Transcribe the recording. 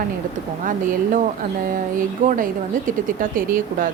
பண்ணி எடுத்துக்கோங்க. அந்த எல்லோ அந்த எக்கோட இது வந்து திட்டு திட்டாக தெரியக்கூடாது.